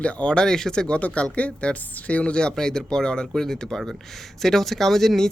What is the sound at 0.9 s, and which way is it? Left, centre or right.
Speech, left.